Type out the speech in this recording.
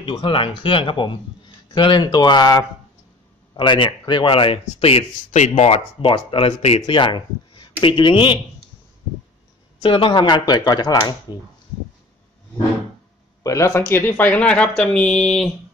อยู่ข้างหลังเครื่องครับผม เครื่องเล่นตัว อะไรเนี่ยเขาเรียกว่าอะไร street board อะไร street สักอย่าง ปิดอยู่อย่างนี้ ซึ่งเราต้องทำงานเปิดก่อนจากข้างหลัง เปิดแล้วสังเกตที่ไฟข้างหน้าครับ จะมี